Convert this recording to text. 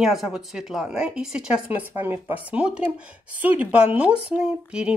Меня зовут Светлана, и сейчас мы с вами посмотрим судьбоносные перемены.